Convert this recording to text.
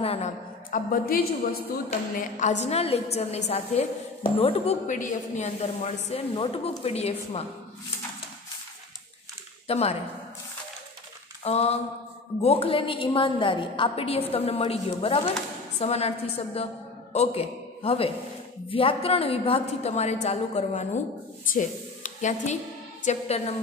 નામ, આ બધી જ વસ્તુ તમને આજના લેક્ચરની સાથે નોટબુક પીડીએફની અંદર મળશે. નોટબુક પીડીએફમાં તમારે ગોખલેની ઈમાનદારી, આ પીડીએફ તમને મળી ગયો, બરાબર? સમાનાર્થી શબ્દ, ઓકે. હવે વ્યાકરણ વિભાગથી તમારે ચાલુ કરવાનું છે. ત્યાંથી ચેપ્ટર નંબર